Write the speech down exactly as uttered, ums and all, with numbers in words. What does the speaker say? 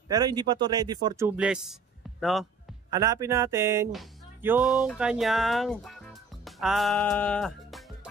Pero hindi pa to ready for tubeless, no? Hanapin natin yung kanyang ah... Uh,